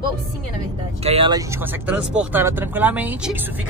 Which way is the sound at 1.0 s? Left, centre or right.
Right.